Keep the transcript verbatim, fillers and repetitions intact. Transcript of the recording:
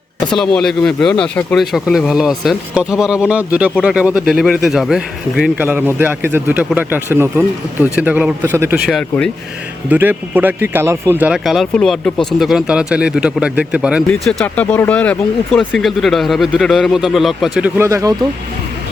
আসসালামু আলাইকুম এভরিওয়ান, আশা করি সকলে ভালো আছেন। কথা বাড়াবো না, দুটো প্রোডাক্ট আমাদের ডেলিভারিতে যাবে গ্রিন কালারের মধ্যে। আগে যে দুটো প্রোডাক্ট আসছে নতুন, তো চিন্তা করলাম আপনাদের সাথে একটু শেয়ার করি। দুটোই প্রোডাক্টই কালারফুল, যারা কালারফুল ওয়ার্ডরোব পছন্দ করেন তারা চাইলে এই দুটো প্রোডাক্ট দেখতে পারেন। নিচে চারটা বড় ডয়ার এবং উপরে সিঙ্গেল দুটো ডয়ার হবে। দুটো ডয়ারের মধ্যে আমরা লক পাচ্ছি। এটা খুলে দেখাও তো।